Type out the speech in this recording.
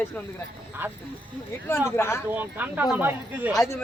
வந்துக்கிறேன். இட்டுன்னு வந்துக்கிறேன். உன் கண்ட அந்த மாதிரி இருக்குது. அது.